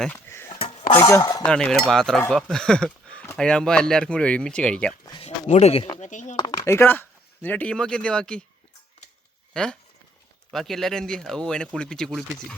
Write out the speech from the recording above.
കഴിച്ചോ. ഇതാണ് ഇവരെ പാത്രം. ഇപ്പോൾ അതിനാകുമ്പോൾ എല്ലാവർക്കും കൂടി ഒരുമിച്ച് കഴിക്കാം. ഇങ്ങോട്ടേക്ക് കഴിക്കടാ. നിന്റെ ടീമൊക്കെ എന്തിയാ ബാക്കി? ബാക്കി എല്ലാവരും എന്തിയാ? ഓ, അതിനെ കുളിപ്പിച്ച് കുളിപ്പിച്ച്.